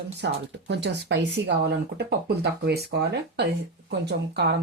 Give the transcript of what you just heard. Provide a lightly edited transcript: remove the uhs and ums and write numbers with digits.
Salt. కొంచెం spicy కావాలనుకుంటే పప్పులు తక్కువ వేసుకోవాలి, కొంచెం కారం.